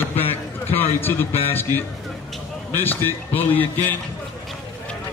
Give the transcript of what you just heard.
Back, Kari to the basket. Missed it. Bully again.